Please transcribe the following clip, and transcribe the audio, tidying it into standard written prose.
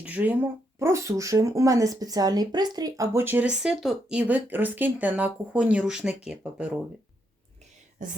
Просушуємо. У мене спеціальний пристрій або через сито, і ви розкиньте на кухонні рушники паперові.